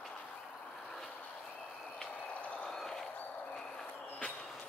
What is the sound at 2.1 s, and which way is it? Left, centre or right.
Vehicle, left.